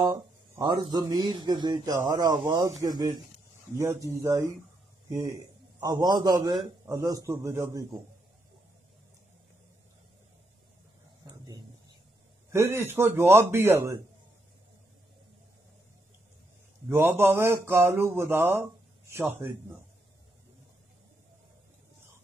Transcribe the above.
ہر ضمیر کے وچ، ہر آواز کے وچ یہ چیز آئی کہ آواز آوے، ألست بربکم۔ پھر اس کو جواب بھی آوے، جواب آوے، قالوا بلیٰ شہدنا۔